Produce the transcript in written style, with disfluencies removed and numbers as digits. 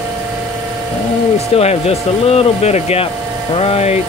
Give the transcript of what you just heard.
We still have just a little bit of gap right